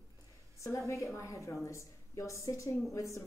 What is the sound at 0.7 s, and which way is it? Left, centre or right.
A woman's voice, left.